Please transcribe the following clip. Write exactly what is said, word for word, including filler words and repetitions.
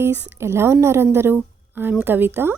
ఎలా ఉన్నారు అందరూ? I'm Kavitha.